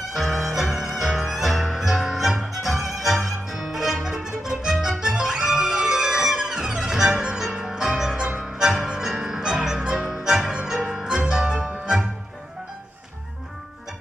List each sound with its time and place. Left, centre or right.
0.1 s music: centre